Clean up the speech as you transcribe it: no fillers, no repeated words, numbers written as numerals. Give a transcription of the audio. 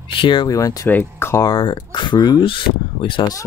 Here we went to a car cruise. We saw some